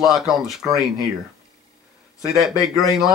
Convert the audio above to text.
Like on the screen here. See that big green light?